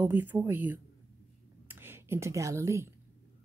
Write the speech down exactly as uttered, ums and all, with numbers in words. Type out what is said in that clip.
Before you into Galilee.